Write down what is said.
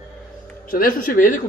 Se adesso si vede.